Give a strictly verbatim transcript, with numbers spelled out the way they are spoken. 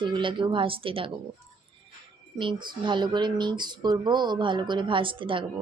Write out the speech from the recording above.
সেগুলোকেও ভাজতে থাকবো। মিক্স ভালো করে মিক্স করব ও ভালো করে ভাজতে থাকবো।